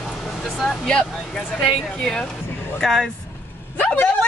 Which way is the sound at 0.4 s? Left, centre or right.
Centre.